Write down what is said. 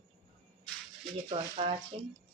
এই যে তড়কা আছে।